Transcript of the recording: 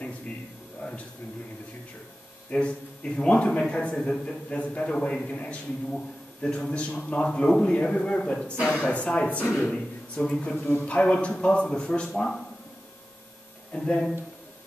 Things we are interested in doing in the future. If you want to make kite, there's a better way. You can actually do the transition not globally everywhere, but side by side, serially. So we could do pi 1 2 pulse in the first one, and then